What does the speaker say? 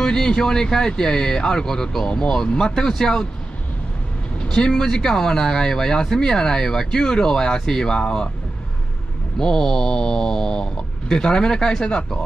人票に書いてあることともう全く違う。勤務時間は長いわ、休みはないわ、給料は安いわ、もうでたらめな会社だと。